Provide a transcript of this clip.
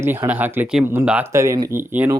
ಹಣ ಹಾಕಲಿಕ್ಕೆ ಮುಂದೆ ಆಗ್ತಾ ಇದೆ ಏನು.